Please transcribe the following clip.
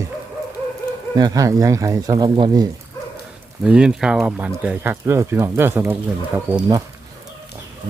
แนวทางอิหยังให้สำหรับงวดนี้ ได้ยินข่าวว่ามั่นใจคักเด้อพี่น้องเด้อสำหรับงวดนี้ครับผมเนาะ